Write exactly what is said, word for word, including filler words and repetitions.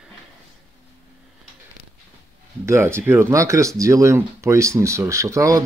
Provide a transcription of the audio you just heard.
Да, теперь вот накрест делаем поясницу. Расшатала.